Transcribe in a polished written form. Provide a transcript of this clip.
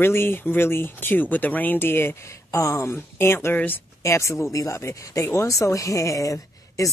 Really, really cute with the reindeer antlers. Absolutely love it. They also have, it's